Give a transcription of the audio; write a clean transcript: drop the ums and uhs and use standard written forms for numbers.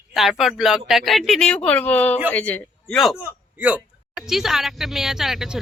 তারপর ব্লগটা কন্টিনিউ করব। এই যে ইয়ো ইয়ো। আর একটা মেয়ে আছে আর একটা ছেলে।